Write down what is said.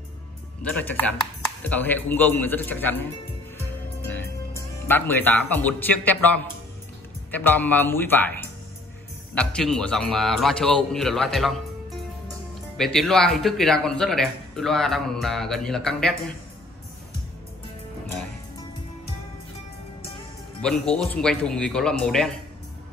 Rất là chắc chắn. Tất cả hệ khung gông rất là chắc chắn nhé. Này. Bát 18 và một chiếc tép đom. Tép đom mũi vải, đặc trưng của dòng loa châu Âu cũng như là loa Tailong. Về tuyến loa hình thức thì đang còn rất là đẹp. Đôi loa đang còn gần như là căng đét nhé. Đấy. Vân gỗ xung quanh thùng thì có là màu đen.